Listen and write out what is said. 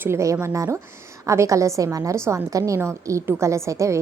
వేయమన్నారు, అవే colours వేయమన్నారు. So అందుకని నేను ఈ 2 కలర్స్ అయితే.